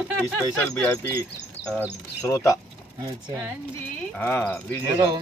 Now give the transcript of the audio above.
Special VIP श्रोता। अच्छा। हाँ जी। हाँ, लीजिए।